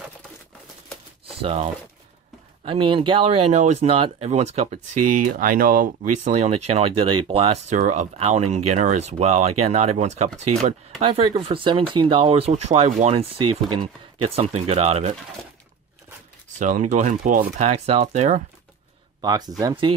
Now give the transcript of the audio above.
So, I mean, gallery I know is not everyone's cup of tea. I know recently on the channel I did a blaster of Allen and Ginter as well. Again, not everyone's cup of tea, but I figured for $17, we'll try one and see if we can get something good out of it. So let me go ahead and pull all the packs out there. Box is empty.